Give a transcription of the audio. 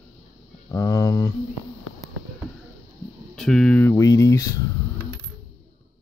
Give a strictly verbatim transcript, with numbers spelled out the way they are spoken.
Um, two Wheaties.